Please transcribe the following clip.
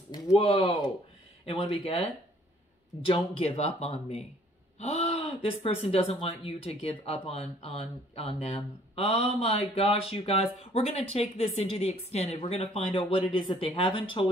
Whoa. And what do we get? Don't give up on me. This person doesn't want you to give up on them. Oh my gosh, you guys. We're going to take this into the extended. We're going to find out what it is that they haven't told